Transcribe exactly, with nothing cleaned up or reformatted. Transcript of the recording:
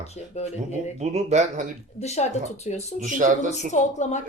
Ki böyle Bu, bu, diyerek. bunu ben hani Dışarıda tutuyorsun. Çünkü bunu Dışarıda tut- stalklamak.